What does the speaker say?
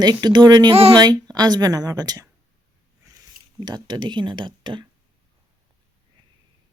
একটু ধরে নিয়ে ঘুমাই, আসবে না আমার কাছে। দাঁতটা দেখি না, দাঁতটা।